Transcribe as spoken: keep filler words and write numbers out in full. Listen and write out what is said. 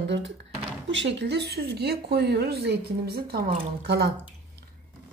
Bu şekilde süzgüye koyuyoruz zeytinimizin tamamını kalan.